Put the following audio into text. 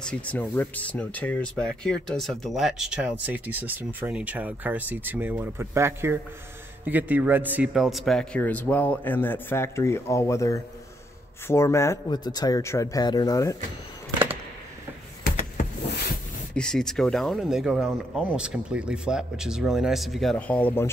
Seats, no rips, no tears back here. It does have the latch child safety system for any child car seats you may want to put back here. You get the red seat belts back here as well, and that factory all-weather floor mat with the tire tread pattern on it. These seats go down, and they go down almost completely flat, which is really nice if you got to haul a bunch.